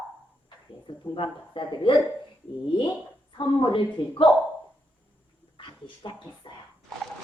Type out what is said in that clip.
그래서 동방박사들은 이 선물을 들고 가기 시작했어요.